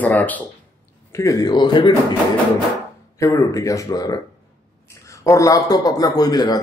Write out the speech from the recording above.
800, ठीक है जी। वो हेवी ड्यूटी है, एकदम heavy duty cash drawer है। और लैपटॉप अपना कोई भी लगा।